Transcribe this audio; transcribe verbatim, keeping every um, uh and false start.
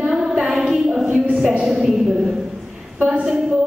Now thanking a few special people. First and foremost,